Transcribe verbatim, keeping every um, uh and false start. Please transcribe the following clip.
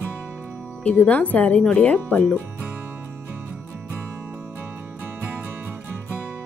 இதுதான் சாரினுடைய பல்லு.